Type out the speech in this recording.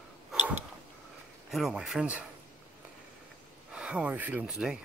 Hello my friends, how are you feeling today?